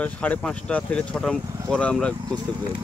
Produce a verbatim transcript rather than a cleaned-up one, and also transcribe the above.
সাড়ে পাঁচটা থেকে ছটার পর আমরা খুঁজতে পেরেছি।